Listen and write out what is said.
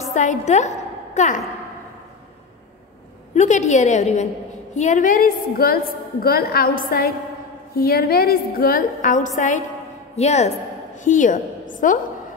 Outside the car. Look at here, everyone. Here where is girl outside? Here where is girl outside? Yes, here. So